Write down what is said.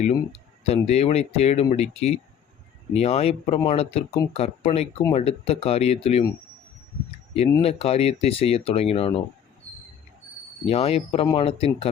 தன் தேவனை தேடும்படிக்கு நியாயப்பிரமாணத்திற்கும் கற்பனைக்கும் அடுத்த காரியத்திலும் என்ன காரியத்தை செய்ய தொடங்கினானோ, நியாயப்பிரமாணத்தின்.